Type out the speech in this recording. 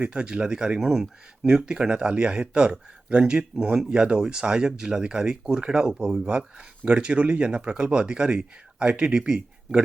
इथं जिल्हाधिकारी म्हणून नियुक्ती करण्यात आली आहे. तर रणजित मोहन यादव, सहाय्यक जिल्हाधिकारी, कुरखेडा उपविभाग, गडचिरोली यांना प्रकल्प अधिकारी ITDP.